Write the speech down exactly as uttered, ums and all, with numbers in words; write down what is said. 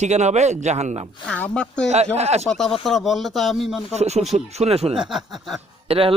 ঠিকানা হবে জাহান্নাম। আমার তো এই সমস্ত কথাবার্তা বললে তো আমি মনে করো শু- শু- শুনে শুনে এটা হলো।